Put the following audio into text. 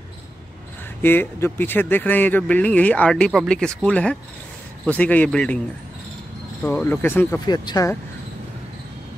ये जो पीछे देख रहे हैं ये जो बिल्डिंग, यही RD public school है, उसी का ये बिल्डिंग है। तो लोकेशन काफ़ी अच्छा है।